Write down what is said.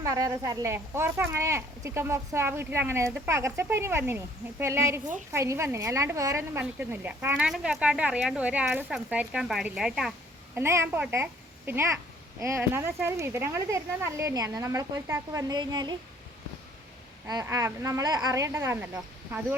പറയാറ് സാറല്ലേ, ഓർക്ക് അങ്ങനെ ചിക്കൻ ബോക്സ് ആ വീട്ടിൽ അങ്ങനെ ഇത് പകർച്ചപ്പനി വന്നിനി. ഇപ്പം എല്ലാവർക്കും പനി വന്നിനി, അല്ലാണ്ട് വേറെ ഒന്നും വന്നിട്ടൊന്നുമില്ല. കാണാനും കേൾക്കാണ്ടും അറിയാണ്ടും ഒരാൾ സംസാരിക്കാൻ പാടില്ല കേട്ടാ. എന്നാൽ ഞാൻ പോട്ടെ. പിന്നെ എന്താണെന്ന് വെച്ചാൽ വിവരങ്ങൾ തരുന്നത് നല്ല തന്നെയാണ്. നമ്മളെ പോലത്തെ ആൾക്ക് വന്നു കഴിഞ്ഞാൽ നമ്മൾ അറിയേണ്ടതാണല്ലോ. അതുകൊണ്ട്.